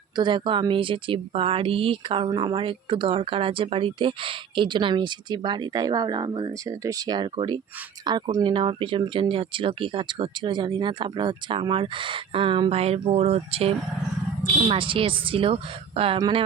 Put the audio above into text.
তো দেখো আমি এসেছি বাড়ি, কারণ আমার একটু দরকার আছে বাড়িতে, এই জন্য আমি এসেছি বাড়ি। তাই ভাবলাম আমার বন্ধুদের সাথে একটু শেয়ার করি। আর কোনদিন আমার পিছন পিছন যাচ্ছিলো, কী কাজ করছিলো জানি না। তারপরে হচ্ছে আমার ভাইয়ের বোর হচ্ছে মাসি এসেছিলো, মানে।